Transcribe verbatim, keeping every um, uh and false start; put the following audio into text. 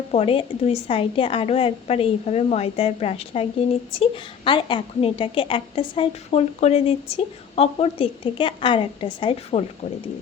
পরে দুই সাইডে আরও একবার এইভাবে ময়দায় ব্রাশ লাগিয়ে নিচ্ছি। আর এখন এটাকে একটা সাইড ফোল্ড করে দিচ্ছি, অপর দিক থেকে আর একটা সাইড ফোল্ড করে দিচ্ছি।